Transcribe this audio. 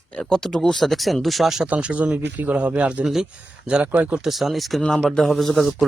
কতটুকু উঁচা দেখছেন। 208 শতাংশ জমি বিক্রি করা হবে আর্জেন্টলি। যারা ক্রয় করতে চান স্ক্রিনে নাম্বার দেওয়া হবে, যোগাযোগ করুন।